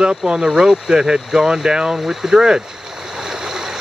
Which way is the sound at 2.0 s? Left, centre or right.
Centre.